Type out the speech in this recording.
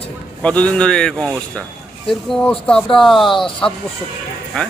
কতদিন ধরে এরকম অবস্থা? এরকম অবস্থা আমরা 7 বছর। হ্যাঁ।